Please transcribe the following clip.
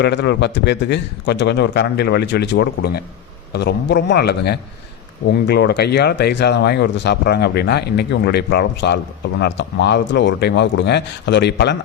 ஒரு இடத்துல ஒரு 10 பேர்த்துக்கு கொஞ்சம் கொஞ்சம் ஒரு கரண்டியில் வலிச்சு வலிச்சு கூட கொடுங்க. அது ரொம்ப ரொம்ப நல்லதுங்க. உங்களோட கையால் தயிர் சாதம் வாங்கி ஒருத்தர் சாப்பிட்றாங்க அப்படின்னா இன்றைக்கி உங்களுடைய ப்ராப்ளம் சால்வ் அப்படின்னு அர்த்தம். மாதத்தில் ஒரு டைமாவது கொடுங்க, அதோடைய பலன்.